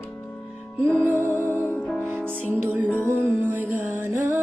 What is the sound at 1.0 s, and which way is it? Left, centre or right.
Music, right.